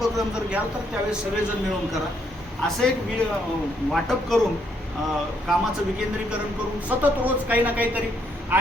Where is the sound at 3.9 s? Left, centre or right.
Centre.